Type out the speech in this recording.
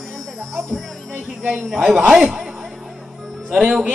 અફરાવી નાખી ગાયું. ભાઈ ભાઈ. સર એવું.